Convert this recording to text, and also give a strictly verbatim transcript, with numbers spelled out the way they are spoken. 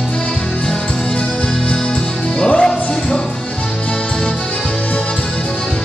Op, cicho.